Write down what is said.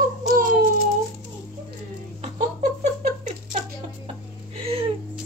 Oh.